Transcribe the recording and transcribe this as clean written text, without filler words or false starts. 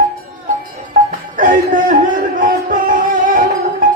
এই দেহের গঠন।